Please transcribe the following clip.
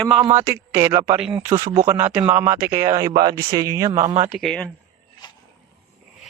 Mga kamatik, tela pa rin susubukan natin, mga kamatik, kaya iba ang disenyo niya, mga kamatik, ayan.